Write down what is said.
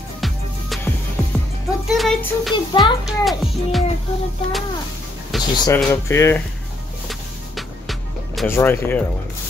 But then I took it back right here. I put it back. Did you set it up here? It's right here.